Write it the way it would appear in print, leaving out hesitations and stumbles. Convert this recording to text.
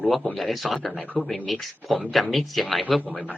รู้ว่าผมอยากได้ซอสแบบไหนเพื่อไป mix ผมจะ mix อย่างไรเพื่อผมไปมา